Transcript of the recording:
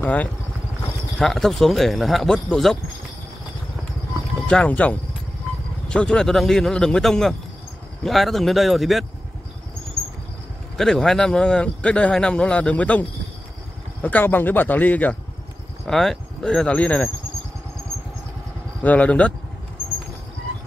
Đấy. Hạ thấp xuống để là hạ bớt độ dốc. Cha lòng chồng. Trước chỗ này tôi đang đi nó là đường bê tông cơ. Nhưng ai đã từng lên đây rồi thì biết. Cách đây của 2 năm nó, cách đây 2 năm nó là đường bê tông. Nó cao bằng cái bản tà ly kìa. Đấy, đây là tà ly này này. Giờ là đường đất.